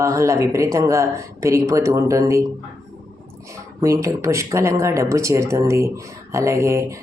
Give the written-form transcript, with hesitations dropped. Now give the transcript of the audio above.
ప్రవాహంలా విపరీతంగా పెరిగిపోతూ ఉంటుంది. మీ ఇంట్లోకి పుష్కలంగా డబ్బు చేరుతుంది. అలాగే.